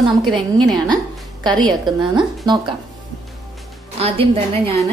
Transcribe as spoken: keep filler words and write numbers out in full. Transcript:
നമുക്കിതെങ്ങനെയാണ് കറിയാക്കുന്നതെന്ന് നോക്കാം. ആദ്യം തന്നെ ഞാൻ